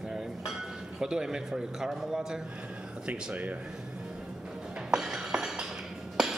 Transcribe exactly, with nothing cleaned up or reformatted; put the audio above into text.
All right. What do I make for you? Caramel latte? I think so, yeah.